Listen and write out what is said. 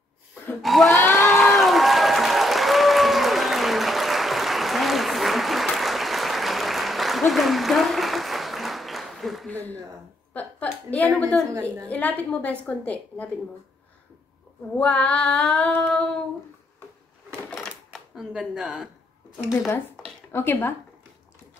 Wow! Yes. Maganda. Ganda. Ano mo doon? Maganda. Ilapit mo, best, konti. Ilapit mo. Wow! Ang ganda. Okay ba? Okay ba?